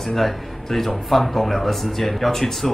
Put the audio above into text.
现在这一种放工了的时间要去吃。